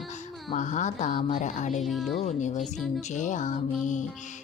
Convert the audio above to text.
మహాతామర అడవిలో నివసించే ఆమె.